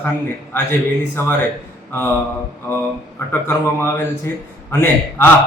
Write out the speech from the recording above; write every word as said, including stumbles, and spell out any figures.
ખાનને આજે વહેલી સવારે અ, અ, અટક કરવામાં આવેલ છે અને આ.